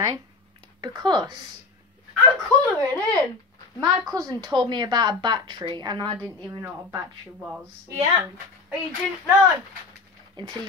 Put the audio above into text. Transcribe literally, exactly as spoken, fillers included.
Because I'm colouring in. My cousin told me about a battery and I didn't even know what a battery was. Yeah, until, you didn't know. Until